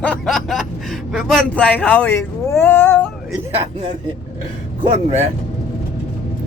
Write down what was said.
ไปเบิ้ลใส่เขาอีก โอ้ย อย่างนี้ คนแหม